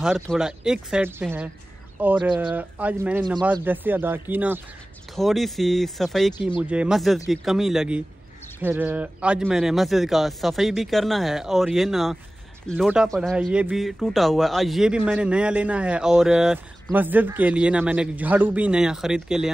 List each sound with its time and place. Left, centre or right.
0.0 s speech: centre